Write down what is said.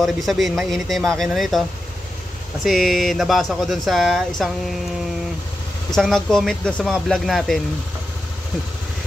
Ibig sabihin, mainit na yung makina nito. Kasi nabasa ko doon sa isang nag-comment doon sa mga vlog natin.